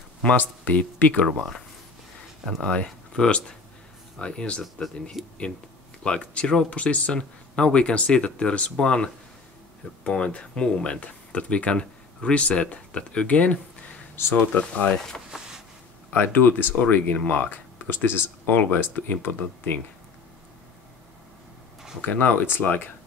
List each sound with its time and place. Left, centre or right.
0.4 s speech: left
1.2 s speech: centre
2.7 s speech: centre
5.2 s speech: centre
6.0 s speech: left
14.9 s speech: centre
16.1 s speech: left
22.0 s speech: left